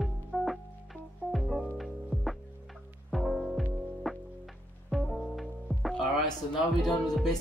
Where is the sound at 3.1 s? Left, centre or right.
Centre.